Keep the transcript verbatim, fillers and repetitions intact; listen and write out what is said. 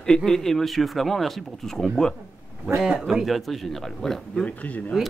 Et, et, et Monsieur Flamand, merci pour tout ce qu'on boit. Voilà. Donc Euh, oui. directrice générale, voilà. Directrice générale. Oui.